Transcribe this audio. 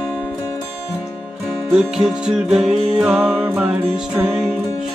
The kids today are mighty strange.